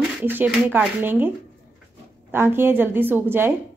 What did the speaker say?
इस शेप में काट लेंगे ताकि यह जल्दी सूख जाए।